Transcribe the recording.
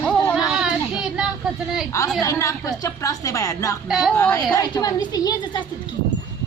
हा, ते नाकच नाही ते. असतंय नाक, चपटा असतंय बाया, नाक नाही. हो, काय? तुम्हाला नुसते येजच असतात की.